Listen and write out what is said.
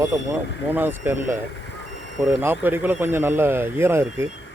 மூணாவது ஸ்கேனில் ஒரு 40 அடிக்குள்ளே கொஞ்சம் நல்ல ஈரம் இருக்குது.